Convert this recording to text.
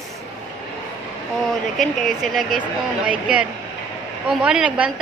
Oh, daghan kayo sila, guys. Oh my God. Oh, mo ani nagbantay.